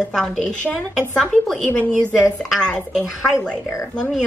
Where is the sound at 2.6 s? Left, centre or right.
Centre.